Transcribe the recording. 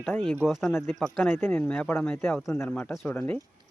ఈ గోస్తా నది పక్కన అయితే నేను మేపడం అయితే అవుతుంది అనమాట. చూడండి.